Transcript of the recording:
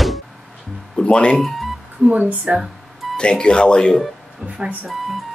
Good morning. Good morning, sir. Thank you. How are you? I'm fine, sir.